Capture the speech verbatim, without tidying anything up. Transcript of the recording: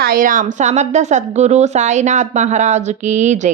సాయిరామ్. సమర్థ సద్గురు సాయినాథ్ మహారాజుకి జై.